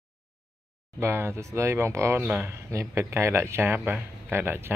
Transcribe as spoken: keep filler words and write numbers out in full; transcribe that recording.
បាទសួស្តីបងប្អូនបាទនេះពេទ្យកែវដាក់ចាបបាទកែវដាក់ចាប។